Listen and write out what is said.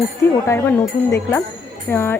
মূর্তি, ওটা এবার নতুন দেখলাম।